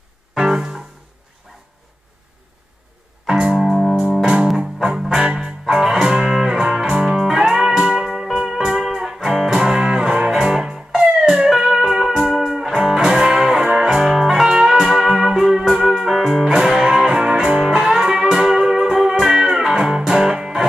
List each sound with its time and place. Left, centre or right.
0.4 s music: centre
3.3 s music: centre
5.7 s music: centre
14.0 s music: centre